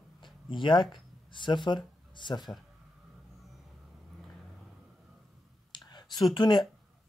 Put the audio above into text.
1 0 0. ستون.